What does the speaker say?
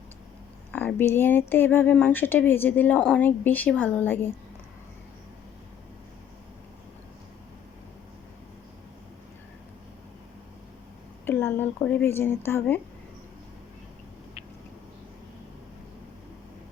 আর বিরিয়ানিতে এভাবে মাংসটা ভেজে দিলে অনেক বেশি ভালো লাগে। একটু লাল লাল করে ভেজে নিতে হবে।